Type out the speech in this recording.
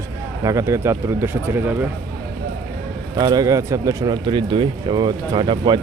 ঢাকা থেকে চাঁদপুর উদ্দেশ্যে ছেড়ে যাবে। তার আগে আছে আপনার সোনারতরী 2, সম্ভবত 6টা।